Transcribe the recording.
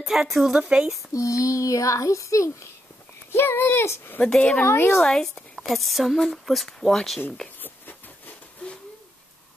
Tattoo the face? Yeah, I think. Yeah, that is. But they haven't realized that someone was watching.